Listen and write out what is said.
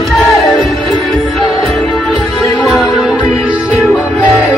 Merry Christmas. We wanna wish you a Merry